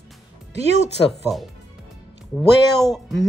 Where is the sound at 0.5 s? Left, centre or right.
Right.